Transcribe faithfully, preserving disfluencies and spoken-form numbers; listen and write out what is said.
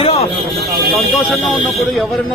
సంతోషంగా ఉన్నప్పుడు ఎవరైనా.